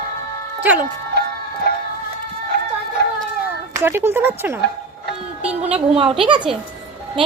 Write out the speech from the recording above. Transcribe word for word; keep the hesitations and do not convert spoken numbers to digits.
চলো, চটি খুলতে পারছো না? তিন বোনে ঘুমাও, ঠিক আছে?